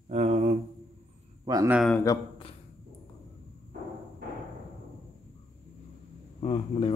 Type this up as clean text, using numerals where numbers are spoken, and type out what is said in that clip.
Bạn gập để.